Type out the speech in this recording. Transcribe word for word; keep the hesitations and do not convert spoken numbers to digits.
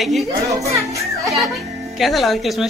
कैसा लगा क्रिसमस?